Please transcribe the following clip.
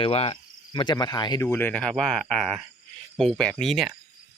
ว่ามันจะมาถ่ายให้ดูเลยนะครับว่า ปลูกแบบนี้เนี่ย